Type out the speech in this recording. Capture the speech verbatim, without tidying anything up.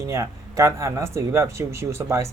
เนี่ยการอ่านหนังสือแบบชิลๆสบาย